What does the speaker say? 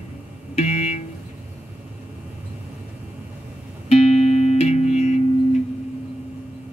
(no speech)